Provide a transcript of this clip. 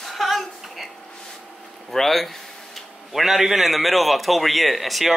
Pumpkin. Rug. We're not even in the middle of October yet, and she